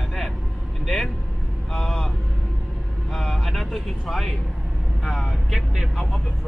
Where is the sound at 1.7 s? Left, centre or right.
Centre.